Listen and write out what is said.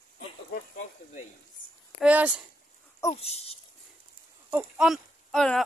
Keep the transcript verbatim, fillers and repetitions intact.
Across both of these. Yes. Oh, sh- oh, on. Oh no.